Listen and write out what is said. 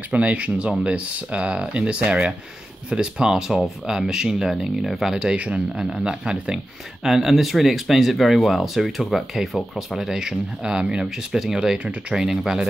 Explanations on this in this area for this part of machine learning, you know, validation and that kind of thing. And this really explains it very well. So we talk about KFold cross-validation, you know, which is splitting your data into training and validation.